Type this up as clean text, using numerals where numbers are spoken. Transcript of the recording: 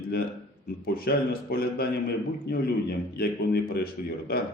Для повчального споглядання майбутнього людям, як вони перейшли Йордан.